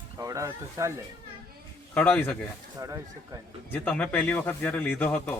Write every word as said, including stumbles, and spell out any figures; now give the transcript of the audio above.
ખવડાવે તો ચાલે. ખવડાવી શકે? ખવડાવી શકાય. જે તમે પહેલી વખત જ્યારે લીધો હતો.